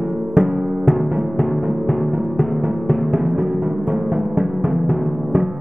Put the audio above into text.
(no speech)